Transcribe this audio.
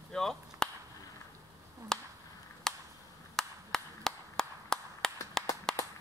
Ja.